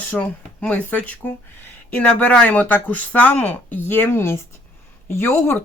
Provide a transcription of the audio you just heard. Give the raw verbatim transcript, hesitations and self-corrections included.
Нашу мисочку і набираємо таку ж саму ємність йогурту.